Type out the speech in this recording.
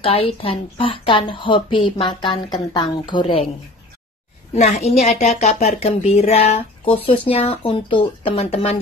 Dan bahkan hobi makan kentang goreng. Nah, ini ada kabar gembira khususnya untuk teman-teman.